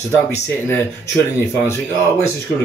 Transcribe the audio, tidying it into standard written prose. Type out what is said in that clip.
So don't be sitting there twiddling your thumbs thinking, oh, when's this going to